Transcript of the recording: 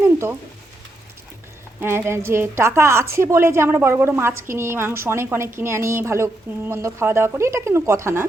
তো যে টাকা আছে বলে যে আমরা বড় বড় মাছ কিনি, মাংস অনেক অনেক কিনে আনি, ভালো মন্দ খাওয়া দাওয়া করি, এটা কিন্তু কথা না।